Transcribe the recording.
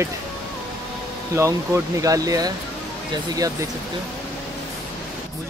Long coat निकाल लिया है, जैसे कि आप देख सकते हो। मुझे।